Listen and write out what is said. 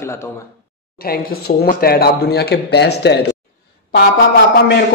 खिलाता हूँ मैं। Thank you so much dad, आप दुनिया के बेस्ट डैड हो। पापा पापा मेरे को।